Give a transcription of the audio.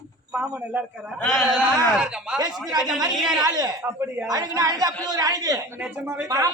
மாமா நல்லா இருக்காரா? தேசிக்கு ராஜா மாதிரி இருக்கிறாரு ஆளு. அப்படியா? அழகுனா அழகு, அப்படி ஒரு அழகு. நிஜமாவே.